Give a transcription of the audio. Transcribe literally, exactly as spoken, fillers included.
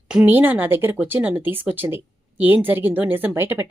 మీనా నా దగ్గరకు వచ్చి నన్ను తీసుకొచ్చింది. ఏం జరిగిందో నిజం బయట.